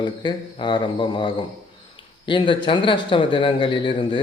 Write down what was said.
ஆரம்பமாகும். இந்த சந்திராஷ்டம தினங்களிலிருந்து.